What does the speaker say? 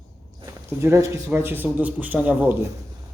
Te dziureczki, słuchajcie, są do spuszczania wody.